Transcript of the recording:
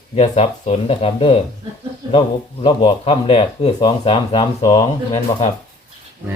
อย่าสับสนนะครับ เด้อ เราบอกคำแรกคือ2332แม่นบ่ครับ